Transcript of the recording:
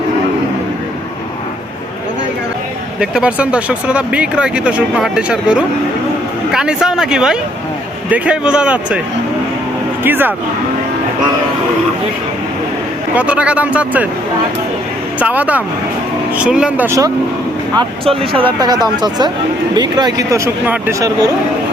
দেখতে পাচ্ছেন দর্শক শ্রোতা, বিক্রয়কৃত শুকনো হাড্ডিসার গরু। কানিসাও নাকি ভাই? দেখেই বোঝা যাচ্ছে। কি জাত? কত টাকা দাম চাচ্ছে? চাওয়া দাম শুনলেন দর্শক, 48,000 টাকা দাম চাচ্ছে বিক্রয়কৃত শুকনো হাড্ডিসার গরু।